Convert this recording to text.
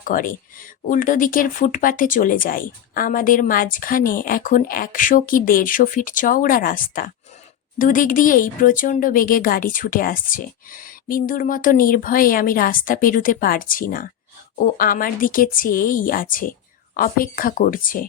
করে, উল্টো দিকের ফুটপাতে চলে যায়। আমাদের মাঝখানে এখন 100 কি 150 ফিট চওড়া রাস্তা। দুদিক দিয়েই প্রচণ্ড বেগে গাড়ি ছুটে আসছে। বিন্দুর মতো নির্ভয়ে আমি রাস্তা পেরুতে পারছি না। ও আমার দিকে চেয়েই আছে, অপেক্ষা করছে।